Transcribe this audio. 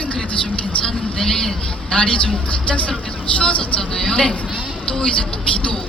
그래도 좀 괜찮은데 날이 좀 갑작스럽게 좀 추워졌잖아요. 네. 또 이제 또 비도.